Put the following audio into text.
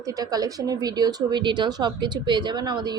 প্রতিটা কালেকশনের ভিডিও, ছবি, ডিটেলস সব কিছু পেয়ে যাবেন আমাদের।